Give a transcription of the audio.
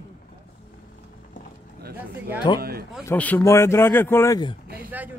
To su moje drage kolege. Da izađu.